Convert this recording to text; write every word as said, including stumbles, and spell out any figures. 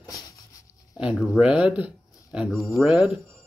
And red and red.